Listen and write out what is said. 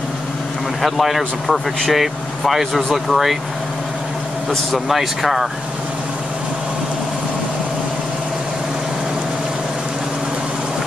I mean, headliner's in perfect shape. Visors look great. This is a nice car.